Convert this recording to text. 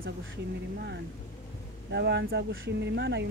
Gushimira Imana. Ndabanza gushimira Imana.